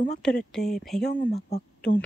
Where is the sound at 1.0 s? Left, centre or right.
Left.